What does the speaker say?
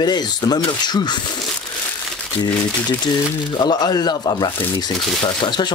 It is the moment of truth. I love unwrapping these things for the first time, especially.